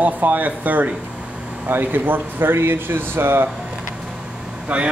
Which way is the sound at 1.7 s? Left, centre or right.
Right.